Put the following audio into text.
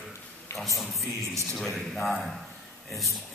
Comes from Ephesians 2:8, 9.